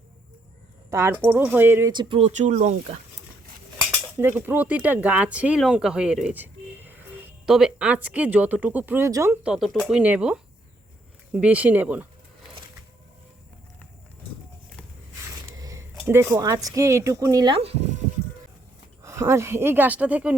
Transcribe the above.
তারপরও হয়ে রয়েছে প্রচুর লঙ্কা। দেখো প্রতিটা গাছেই লঙ্কা হয়ে রয়েছে। তবে আজকে যতটুকু প্রয়োজন ততটুকুই নেব, বেশি নেব না। দেখো আজকে এটুকু নিলাম। আর এই গাছটা থেকে।